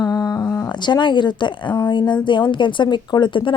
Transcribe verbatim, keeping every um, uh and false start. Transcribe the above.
ಚೆನ್ನಾಗಿರುತ್ತೆ. ಇನ್ನೊಂದು ಒಂದು ಕೆಲಸ ಮಿಕ್ಕೊಳ್ಳುತ್ತೆ ಅಂತ.